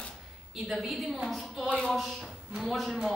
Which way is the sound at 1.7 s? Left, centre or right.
Left.